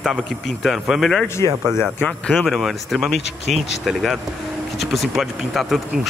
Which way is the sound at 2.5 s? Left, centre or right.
Centre.